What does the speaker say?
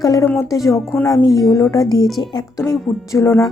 কালারের মধ্যে যখন আমি ইয়েলোটা দিয়েছি একদমই ফুটছিল না।